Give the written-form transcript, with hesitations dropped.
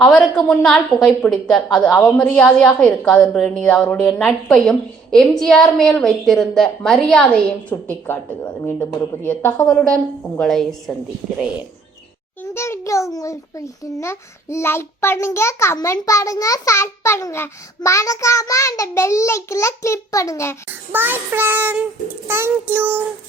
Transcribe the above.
அவருக்கு முன்னால் புகைப்பிடித்தல் அது அவமரியாதையாக இருக்காது என்று எண்ணி அவருடைய நட்பையும் எம்ஜிஆர் மேல் வைத்திருந்த மரியாதையையும் சுட்டிக்காட்டுகிறது. மீண்டும் ஒரு புதிய தகவலுடன் உங்களை சந்திக்கிறேன். இந்த வீடியோ உங்களுக்கு பிடிச்சிருந்தா லைக் பண்ணுங்க, கமெண்ட் பண்ணுங்க, ஷேர் பண்ணுங்க. மறக்காம அந்த பெல் ஐக்கன்ல கிளிக் பண்ணுங்க. Bye friend, thank you.